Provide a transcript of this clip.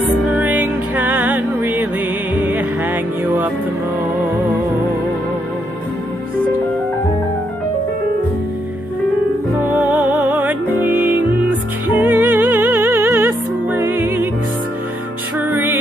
Spring can really hang you up the most. Morning's kiss wakes.